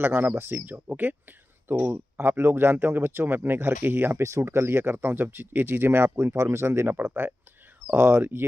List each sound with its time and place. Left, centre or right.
0.0 s speech: right
4.2 s speech: right